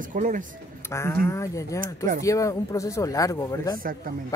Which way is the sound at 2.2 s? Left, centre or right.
Centre.